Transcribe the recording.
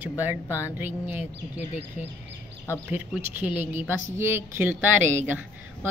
Bird बांध रही हैं, ये देखें, अब फिर कुछ खिलेंगी, बस ये खिलता रहेगा।